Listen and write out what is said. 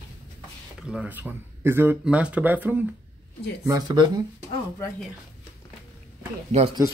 The last one. Is there a master bathroom? Yes. Master bedroom? Oh, right here. Here. That's this.